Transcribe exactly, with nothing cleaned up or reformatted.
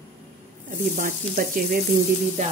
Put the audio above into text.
अभी बाकी बचे हुए भिंडी भी डाल।